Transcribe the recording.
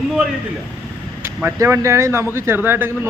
ഒന്നും അറിയത്തില്ല. മറ്റേ വണ്ടിയാണെങ്കിൽ നമുക്ക് ചെറുതായിട്ടെങ്കിലും.